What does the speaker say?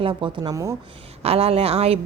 పోతున్నాము. అలా ఆ.